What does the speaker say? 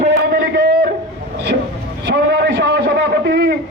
আওয়ামী লীগের সংগ্রামী সহসভাপতি।